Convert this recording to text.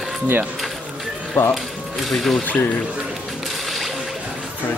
Yeah. But if we go to, for